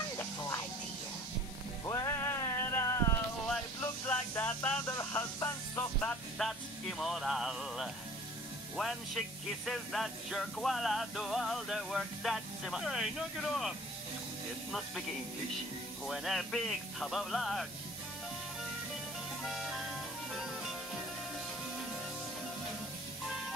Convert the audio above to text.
Wonderful idea. When a wife looks like that and her husband's so fat, that's immoral. When she kisses that jerk while I do all the work, that's immoral. Hey, knock it off. Excuse me, no speak English. When a big tub of lard.